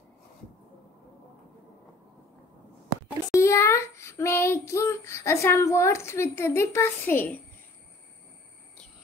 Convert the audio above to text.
We are making some words with the puzzle.